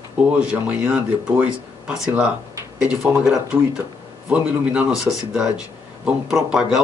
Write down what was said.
Hoje, amanhã, depois, passem lá. É de forma gratuita. Vamos iluminar nossa cidade. Vamos propagar.